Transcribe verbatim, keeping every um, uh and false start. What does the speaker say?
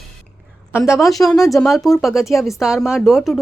અમદાવાદ શહેરના જમાલપુર પગથિયા વિસ્તારમાં ડોર ટુ.